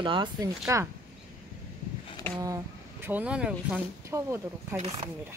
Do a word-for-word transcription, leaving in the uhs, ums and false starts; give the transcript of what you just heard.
나왔으니까 어, 전원을 우선 켜보도록 하겠습니다.